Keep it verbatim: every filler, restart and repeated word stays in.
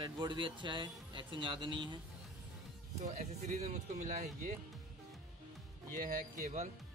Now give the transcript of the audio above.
Breadboard भी अच्छा है, एक्शन ज़्यादा नहीं है। तो एसेसरीज में मुझको मिला है ये ये है केबल।